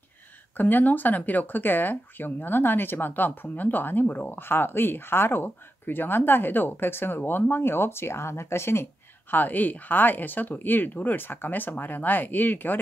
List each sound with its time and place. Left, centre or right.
0.6 s speech: left
9.3 s speech: left